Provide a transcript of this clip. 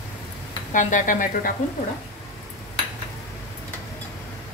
कांदा टमॅटो टाकून थोडा.